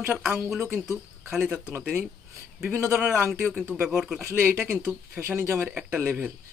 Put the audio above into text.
আঙ্গুলও কিন্তু খালি থাকতো না, তিনি বিভিন্ন ধরনের আংটিও কিন্তু ব্যবহার করতেন। আসলে এইটা কিন্তু ফ্যাশনিজমের একটা লেভেল।